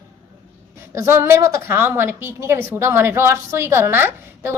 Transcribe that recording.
তো জম্মের মতো খাওয়া মানে পিকনিক আমি ছুটা মানে রস চুরি করো না তো।